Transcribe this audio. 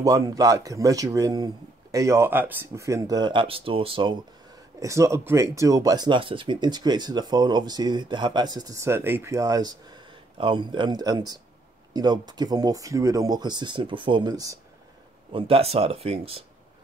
One like measuring AR apps within the App Store, so it's not a great deal, but it's nice that it's been integrated to the phone. Obviously, they have access to certain APIs, and you know, give a more fluid or more consistent performance on that side of things.